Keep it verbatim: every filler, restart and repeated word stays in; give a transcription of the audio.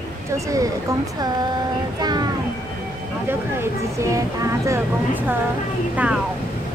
就是公车站，然后就可以直接搭这个公车到。